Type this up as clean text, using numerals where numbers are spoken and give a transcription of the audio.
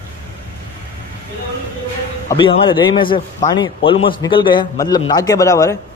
अभी हमारे दही में से पानी ऑलमोस्ट निकल गया है, मतलब ना के बराबर है।